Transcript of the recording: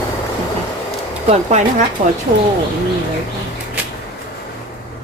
นะคะ ก่อนไปนะคะ ขอโชว์นี่เลยค่ะ